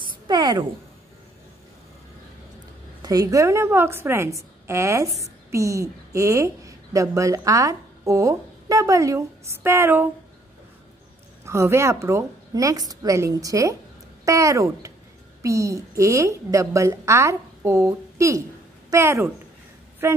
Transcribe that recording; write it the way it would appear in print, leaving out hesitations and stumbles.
Sparrow. થઈ ગયું ને box, friends? sparrow, sparrow. હવે આપણો નેક્સ્ટ સ્પેલિંગ છે parrot, parrot, parrot.